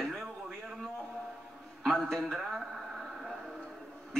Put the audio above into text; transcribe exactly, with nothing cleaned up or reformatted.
El nuevo gobierno mantendrá.